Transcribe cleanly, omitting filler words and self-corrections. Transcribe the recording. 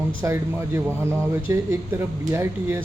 સાઈડમાં જે વાહનો આવે છે, એક તરફ બીઆરટીએસ.